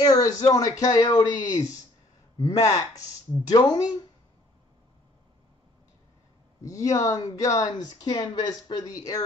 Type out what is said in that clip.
Arizona Coyotes, Max Domi. Young Guns canvas for the